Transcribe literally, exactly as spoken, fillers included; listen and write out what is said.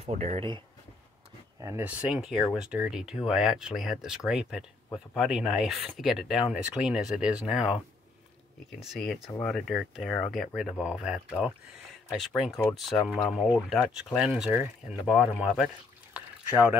Dirty. And this sink here was dirty too. I actually had to scrape it with a putty knife to get it down as clean as it is now. You can see it's a lot of dirt there. I'll get rid of all that though. I sprinkled some um, Old Dutch cleanser in the bottom of it. Shout